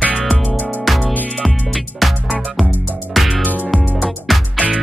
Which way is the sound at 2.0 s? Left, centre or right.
Centre.